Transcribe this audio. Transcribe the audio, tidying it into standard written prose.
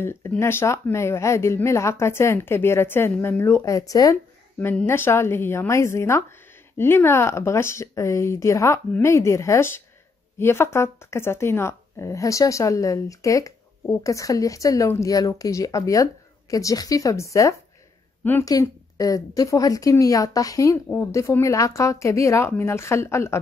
النشا ما يعادل ملعقتان كبيرتان مملوءتان من النشا اللي هي مايزينا. اللي ما بغاش يديرها ما يديرهاش، هي فقط كتعطينا هشاشة للكيك وكتخلي حتى اللون ديالو كيجي أبيض، كتجي خفيفة بزاف. ممكن تضيفوا هاد الكمية طحين وتضيفوا ملعقة كبيرة من الخل الأبيض.